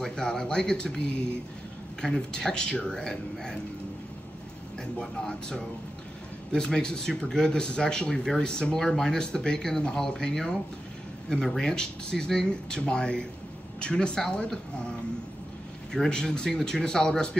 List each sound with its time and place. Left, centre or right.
0.0 s speech: centre
5.1 s speech: centre
15.9 s speech: centre